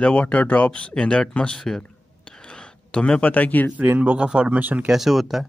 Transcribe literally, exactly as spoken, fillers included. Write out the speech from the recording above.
The water drops in the atmosphere. तो हमें पता है कि रेनबो का फॉर्मेशन कैसे होता है।